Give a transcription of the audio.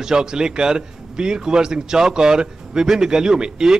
चौक से लेकर वीर कुंवर सिंह चौक और विभिन्न गलियों में एक